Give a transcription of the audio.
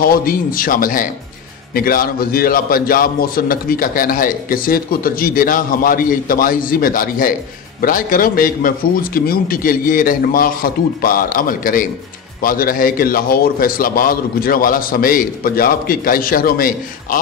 बहाउद्दीन शामिल हैं। निगरान वज़ीर आला पंजाब मोहसिन नकवी का कहना है कि सेहत को तरजीह देना हमारी इज्तिमाई जिम्मेदारी है। बराए करम एक महफूज कम्यूनिटी के लिए रहनुमा खतूत पर अमल करें। वाज़ेह है कि लाहौर, फैसलाबाद और गुजरांवाला समेत पंजाब के कई शहरों में।